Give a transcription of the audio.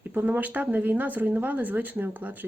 І повномасштабна війна зруйнували звичний уклад життя.